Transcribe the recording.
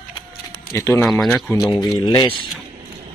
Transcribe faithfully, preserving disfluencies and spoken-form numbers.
Itu namanya Gunung Wilis.